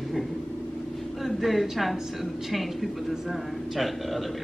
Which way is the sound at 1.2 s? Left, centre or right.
Centre.